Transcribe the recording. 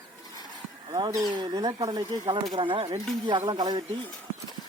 அதாவது நிலக்கடலைக்கு களை எடுக்கிறாங்க. 2 இஞ்சி அகலம் களை வெட்டி.